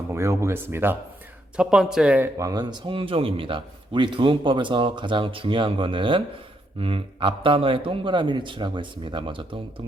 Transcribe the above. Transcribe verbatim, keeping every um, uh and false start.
한번 외워보겠습니다. 첫 번째 왕은 성종입니다. 우리 두음법에서 가장 중요한 거는 음, 앞단어에 동그라미를 치라고 했습니다. 먼저 동,